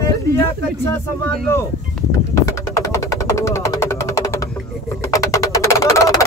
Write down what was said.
दिया, कच्छा सामान लो। चलो।